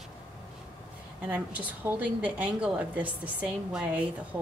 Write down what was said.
And I'm just holding the angle of this the same way the whole